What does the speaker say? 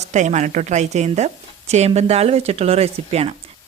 ടൈമാണ് കേട്ടോ ട്രൈ ചെയ്യുന്നത്. ചേമ്പുംതാൾ വെച്ചിട്ടുള്ള റെസിപ്പിയാണ്.